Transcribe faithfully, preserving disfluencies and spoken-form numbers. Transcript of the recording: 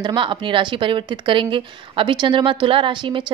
चंद्रमा अपनी राशि परिवर्तित करेंगे। अभी चंद्रमा तुला राशि में।